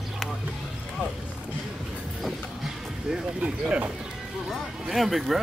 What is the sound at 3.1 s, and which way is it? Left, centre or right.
Speech, centre.